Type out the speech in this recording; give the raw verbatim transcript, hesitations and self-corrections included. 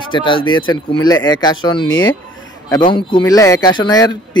Status দিয়েছেন কুমিল্লা এক আসন নিয়ে, এবং কুমিল্লা এক আসনের।